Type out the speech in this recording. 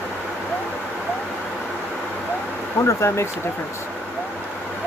Wonder if that makes a difference.